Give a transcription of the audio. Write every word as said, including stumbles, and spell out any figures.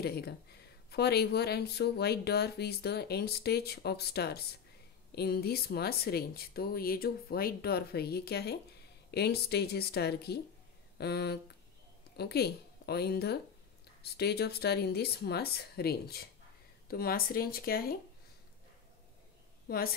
रहेगा forever. And so white dwarf is the end stage of stars in this mass range. तो ये जो white dwarf है, ये क्या है? एंड स्टेज है स्टार की, ओके, और in the stage of star in this mass range. तो मास रेंज क्या है? मास।